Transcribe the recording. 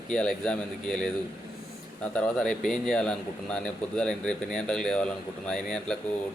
ఇవాళ ఎగ్జామ్ ఎందుకు ఇవ్వలేదు, ఆ తర్వాత రేపు ఏం చేయాలనుకుంటున్నా, నేను పొద్దుగాల రేపు ఎన్ని గంటలకు లేవాలనుకుంటున్నా, ఎన్ని గంటలకు.